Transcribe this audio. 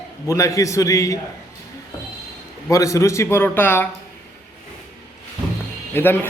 বুনা খিচুড়ি, পরে রুচি পরোটা। এটা আমি।